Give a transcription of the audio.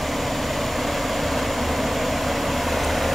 (no speech)